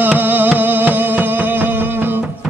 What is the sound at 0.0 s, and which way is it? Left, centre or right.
Music, right.